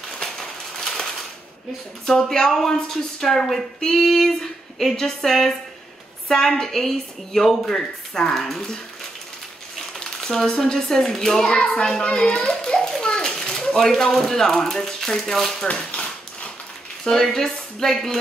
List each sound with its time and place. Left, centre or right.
0.1 s a sound: centre
2.0 s a woman's voice: centre
9.8 s a sound: centre
10.4 s a woman's voice: centre
11.4 s hands: centre
12.1 s a child's voice: left
13.0 s children playing: centre
13.7 s a woman's voice: centre
15.7 s speech: left
17.0 s a woman's voice: centre